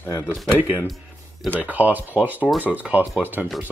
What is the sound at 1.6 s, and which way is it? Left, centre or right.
Speech, right.